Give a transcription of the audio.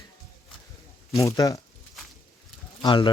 മൂത്ത ആളുടെ.